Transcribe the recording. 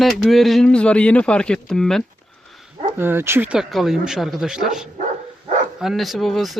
Güvercinimiz var. Yeni fark ettim ben. Çift takkalıymış arkadaşlar. Annesi babası.